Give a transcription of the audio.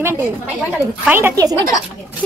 Point ಹತ್ತಿಯ cement.